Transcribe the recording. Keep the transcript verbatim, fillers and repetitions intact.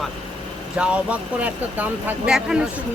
যা অবাক করে একটা দাম থাকবে। দেখানো। আপনারা।